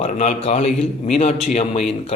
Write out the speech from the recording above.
மறுநாள் காலையில் மீனாட்சி அம்மையின்